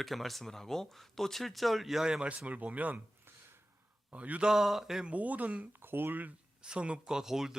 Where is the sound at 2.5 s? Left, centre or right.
Right.